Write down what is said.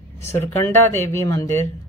सुरकंडा देवी मंदिर।